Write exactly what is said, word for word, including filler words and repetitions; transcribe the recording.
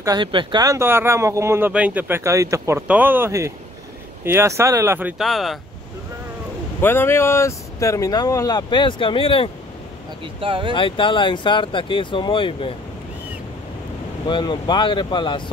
Casi pescando, agarramos como unos veinte pescaditos por todos y, y ya sale la fritada. Bueno, amigos, terminamos la pesca, miren. Aquí está, ¿ves? Ahí está la ensarta que hizo Moibe. Bueno, bagre para la